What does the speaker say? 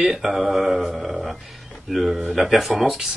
La performance qui